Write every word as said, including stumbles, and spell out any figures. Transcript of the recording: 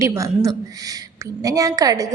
വന്നു. പിന്നെ ഞാൻ കടുക്.